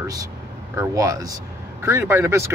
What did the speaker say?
Or was. Created by Nabisco